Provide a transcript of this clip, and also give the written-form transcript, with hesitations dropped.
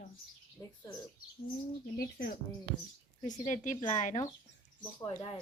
เด็กเสิร์ฟ โอ้เป็นเด็กเสิร์ฟ แม่น คือสิได้ทิปหลายเนาะ บ่ค่อยได้